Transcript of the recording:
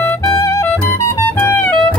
(no speech)